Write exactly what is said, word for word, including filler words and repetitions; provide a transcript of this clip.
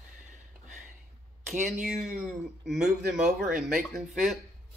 Can you move them over and make them fit?